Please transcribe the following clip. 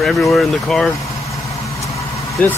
Everywhere in the car. This